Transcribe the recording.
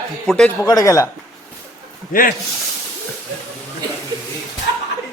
Footage फुकट गेला.